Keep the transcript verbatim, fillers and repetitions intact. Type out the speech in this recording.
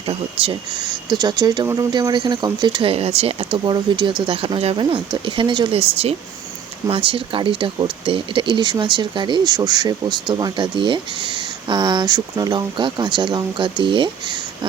হচ্ছে। তো চচ্চড়িটা মোটামুটি আমার এখানে কমপ্লিট হয়ে গেছে। এত বড় ভিডিও তো দেখানো যাবে না। তো এখানে চলে এসেছি মাছের কারিটা করতে। এটা ইলিশ মাছের কারি, সর্ষে পোস্ত বাটা দিয়ে, শুকনো লঙ্কা কাঁচা লঙ্কা দিয়ে।